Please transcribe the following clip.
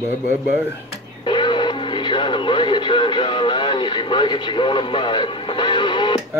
Bye, bye, bye. You trying to break it, Trinitron 9. If you break it, you're going to buy it.